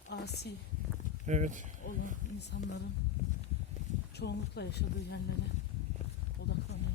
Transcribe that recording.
Asi Evet. olan insanların çoğunlukla yaşadığı yerlere odaklanıyor.